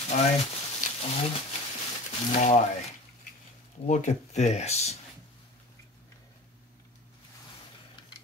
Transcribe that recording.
Oh my, look at this.